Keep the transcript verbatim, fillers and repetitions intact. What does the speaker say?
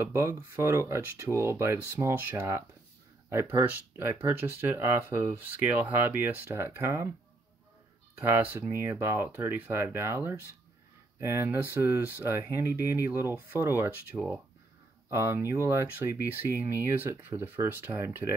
The Bug Photo Etch Tool by The Small Shop. I, pur- I purchased it off of scale hobbyist dot com. Costed me about thirty-five dollars. And this is a handy dandy little photo etch tool. Um, you will actually be seeing me use it for the first time today.